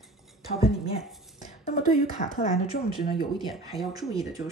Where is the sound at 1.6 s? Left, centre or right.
Left.